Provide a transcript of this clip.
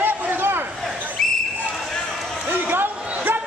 With his arm. There you go. Grab.